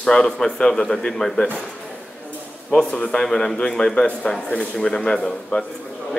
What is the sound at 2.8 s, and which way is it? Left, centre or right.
A man's voice, centre.